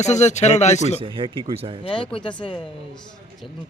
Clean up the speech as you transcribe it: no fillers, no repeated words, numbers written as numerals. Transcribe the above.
যে ছেলেটা আইসলো। হ্যাঁ, কি কইছে? হ্যাঁ, কইতাছে।